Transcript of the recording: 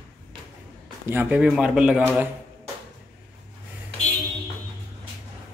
यहाँ पे भी मार्बल लगा हुआ है।